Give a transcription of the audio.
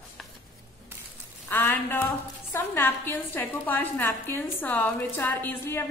And some napkins, decoupage napkins, which are easily